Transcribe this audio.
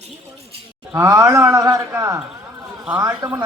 ஆளும் அழகா இருக்கான், ஆட்டமும்.